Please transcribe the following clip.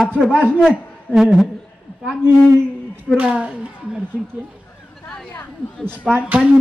A przeważnie pani, która... Pani.